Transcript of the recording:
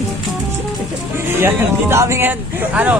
Yan, dito kami ngayon. Ano?